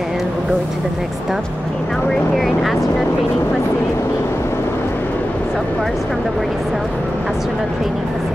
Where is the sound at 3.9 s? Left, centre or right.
Left.